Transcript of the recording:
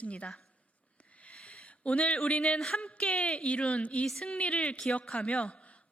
오늘 우리는 함께 이룬 이 승리를 기억하며